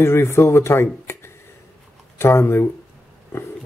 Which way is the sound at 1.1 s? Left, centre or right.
Left.